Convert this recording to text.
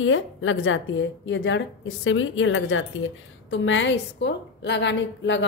ये लग जाती है, ये जड़ इससे भी ये लग जाती है। तो मैं इसको लगा।